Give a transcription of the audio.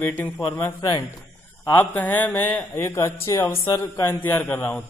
Waiting for my friend. आप कहें मैं एक अच्छे अवसर का इंतजार कर रहा हूँ।